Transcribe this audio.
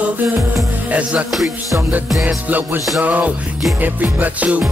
As I creeps on the dance floor is on, getting free by two.